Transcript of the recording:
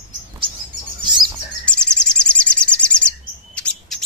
(no speech)